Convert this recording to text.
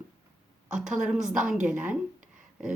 Atalarımızdan gelen.